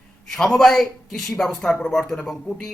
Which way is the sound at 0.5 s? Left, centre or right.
Centre.